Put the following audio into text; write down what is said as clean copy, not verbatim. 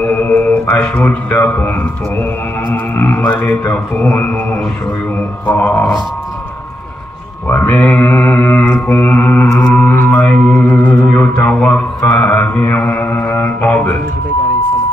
أشدكم ثم لتكونوا شيوخا ومنكم من يتوفى من قبل.